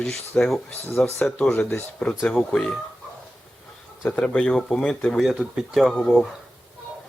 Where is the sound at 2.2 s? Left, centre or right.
Centre.